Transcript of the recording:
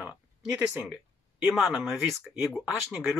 Neteisingai. Įmanoma viską. Jeigu aš negaliu.